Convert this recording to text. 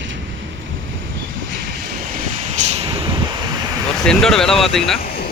ஒரு சென்டோட விலை பார்த்தீங்கன்னா